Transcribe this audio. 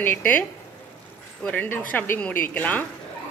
பண்ணிவிட்டு ஒரு 2 நிமிஷம் அப்படியே மூடி வைக்கலாம்.